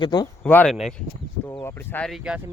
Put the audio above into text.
કે તું વારે નાખ. તો આપણી સારી ક્યાં છે?